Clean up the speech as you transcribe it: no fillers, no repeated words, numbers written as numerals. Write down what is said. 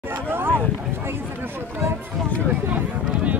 Alguien sacó foto.